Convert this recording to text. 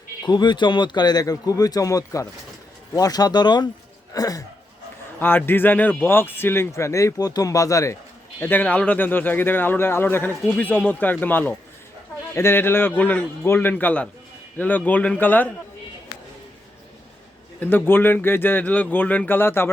খুবই চমৎকার, এই দেখেন খুবই চমৎকার, অসাধারণ। আর ডিজাইনের box ceiling fan এই প্রথম বাজারে। এই দেখেন আলোটা দেন দর্শক, এই দেখেন আলো, আলো দেখেন খুবই চমৎকার একদম আলো। এদের এটা হলো golden, golden colour, এটা হলো গোল্ডেন কালার, কিন্তু গোল্ডেন, এটা হলো গোল্ডেন কালার। তারপর।